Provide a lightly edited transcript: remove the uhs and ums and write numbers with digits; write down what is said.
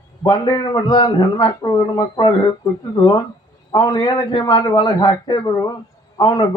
ಬಂಡಿನ ಮಠದ ಹೆಣ್ಮಕ್ಳು ಗಂಡು ಮಕ್ಕಳು ಅಲ್ಲಿ ಹೋಗಿ ಕೂತಿದ್ರು. ಅವನು ಏನಕ್ಕೆ ಮಾಡಿ ಒಳಗೆ ಹಾಕೇ ಬಿಡು ಅವನು.